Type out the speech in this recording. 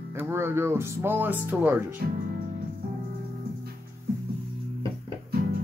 And we're going to go smallest to largest.